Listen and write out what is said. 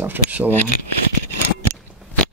After so long.